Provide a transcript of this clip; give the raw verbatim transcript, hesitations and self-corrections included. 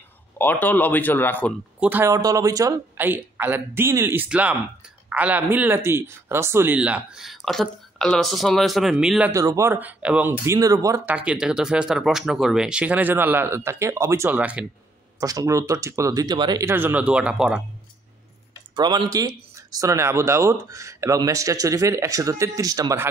অটল অবিচল রাখুন। কোথায় অটল অবিচল? আই আলা দ্বীনিল ইসলাম আলা মিল্লাতি রাসূলিল্লাহ, অর্থাৎ আল্লাহ রাসূল সাল্লাল্লাহু আলাইহি ওয়াসাল্লামের মিল্লাতের উপর এবং দ্বীনের উপর তাকে তাকে তো ফেরেশতারা প্রশ্ন করবে, সেখানে যেন আল্লাহ তাকে অবিচল রাখেন, প্রশ্নগুলোর উত্তর ঠিকমতো দিতে পারে, এটার জন্য দোয়াটা পড়া। প্রমাণ কি? সুনানে আবু দাউদ এবং মেশকাত শরীফের একশত তেত্রিশ নম্বর।